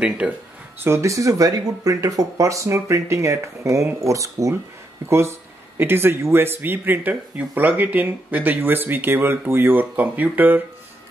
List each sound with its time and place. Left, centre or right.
0.2 s speech: centre
0.8 s speech: right
5.8 s speech: right